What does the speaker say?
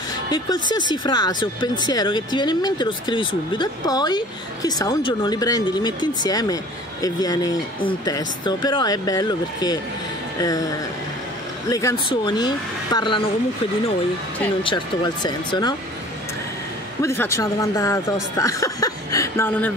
E qualsiasi frase o pensiero che ti viene in mente lo scrivi subito e poi, chissà, un giorno li prendi, li metti insieme e viene un testo. Però è bello perché le canzoni parlano comunque di noi, in un certo qual senso, no? Ora ti faccio una domanda tosta. No, non è